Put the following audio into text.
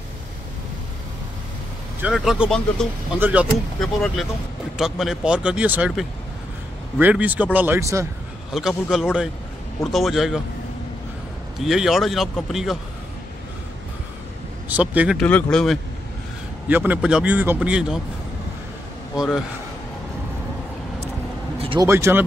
चलो ट्रक को बंद करता हूँ, अंदर जाता हूँ, पेपर वर्क लेता हूँ। ट्रक मैंने पार कर दिया साइड पे। वेट भी इसका बड़ा लाइट सा है, हल्का फुल्का लोड है, उड़ता हुआ जाएगा। तो ये यार्ड है जनाब कंपनी का, सब देखें ट्रेलर खड़े हुए हैं। ये अपने पंजाबियों की कंपनी है जनाब। और जो भाई चैनल।